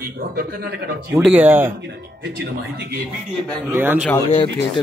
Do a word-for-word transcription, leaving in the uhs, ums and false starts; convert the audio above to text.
उठ गया। रियांश आ गया थिएटर।